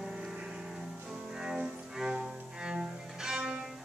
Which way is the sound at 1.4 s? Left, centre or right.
Centre.